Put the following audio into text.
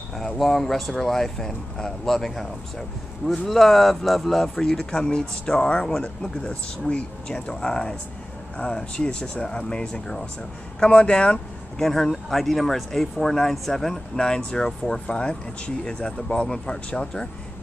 Long rest of her life and loving home. So we would love, love, love for you to come meet Star. Look at those sweet, gentle eyes. She is just an amazing girl. So come on down. Again, her ID number is A4979045, and she is at the Baldwin Park Shelter.